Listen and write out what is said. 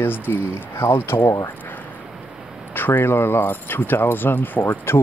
Is the Altor Trailerlock 2000 for